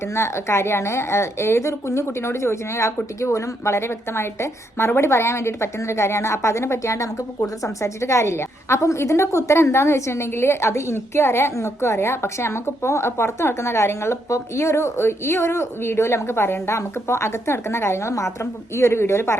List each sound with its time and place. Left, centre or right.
0.1 s a woman's voice: left